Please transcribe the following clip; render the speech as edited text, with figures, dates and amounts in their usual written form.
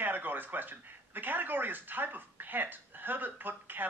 Categories question. The category is type of pet. Herbert put cat.